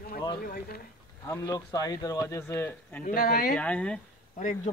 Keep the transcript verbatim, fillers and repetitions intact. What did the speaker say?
और हम लोग शाही दरवाजे से एंटर करके आए हैं। और एक जो।